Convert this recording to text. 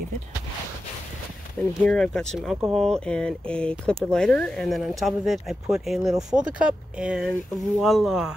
And here I've got some alcohol and a clipper lighter, and then on top of it I put a little Foldacup, and voila.